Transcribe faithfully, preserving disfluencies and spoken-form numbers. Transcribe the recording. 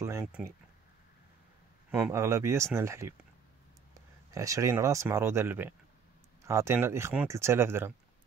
طلعين اثنين. المهم أغلبية سنان الحليب. عشرين راس معروضة للبيع. عطينا الاخوان ثلاثة آلاف درهم.